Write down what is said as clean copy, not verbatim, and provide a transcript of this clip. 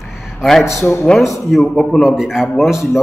All right, so once you open up the app, once you log